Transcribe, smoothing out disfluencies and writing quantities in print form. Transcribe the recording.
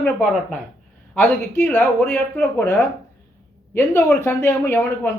பாராட்டினாங்க. அதுக்கு கீழே ஒரு இடத்துல கூட எந்த ஒரு சந்தேகமும் எவனுக்கு வந்து.